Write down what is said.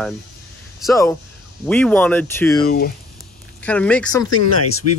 So we wanted to kind of make something nice. We've